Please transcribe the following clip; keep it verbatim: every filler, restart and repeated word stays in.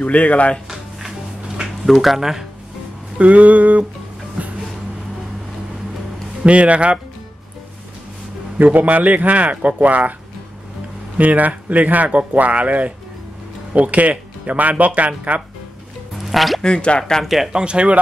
อยู่เลขอะไร ดูกันนะ อือ นี่นะครับ อยู่ประมาณเลขห้ากว่าๆนี่นะเลขห้ากว่าๆเลย โอเคเดี๋ยวมา unbox กันครับ อ่ะเนื่องจากการแกะต้องใช้เวลา